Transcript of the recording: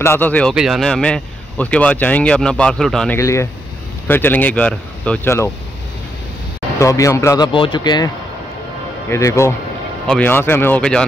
Plaza से होके जाना है हमें, उसके बाद जाएंगे अपना पार्सल उठाने के लिए, फिर चलेंगे घर। तो चलो, तो अभी हम प्लाजा पहुंच चुके हैं, ये देखो। अब यहाँ से हमें होके जाना।